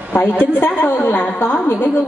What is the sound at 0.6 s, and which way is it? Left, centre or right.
Speech, left.